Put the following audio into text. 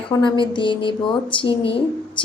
এখন আমি দিয়ে নিব চিনি।